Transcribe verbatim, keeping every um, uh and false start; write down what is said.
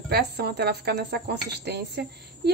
Pressão até ela ficar nessa consistência. E